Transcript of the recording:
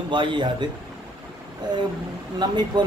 வாய் யாது? நம்மை போல்.